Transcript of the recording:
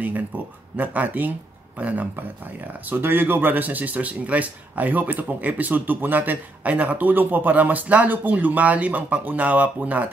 Po ng ating pananampalataya. So there you go, brothers and sisters in Christ. I hope ito pong episode 2 po natin ay nakatulong po para mas lalo pong lumalim ang pangunawa po natin.